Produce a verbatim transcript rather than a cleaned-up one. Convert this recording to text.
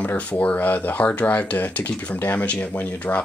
For uh, the hard drive to, to keep you from damaging it when you drop.